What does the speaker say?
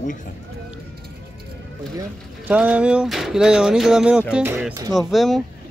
Ouija. Muy bien. Chao, mi amigo. Que le vaya bonito también a usted. Nos vemos.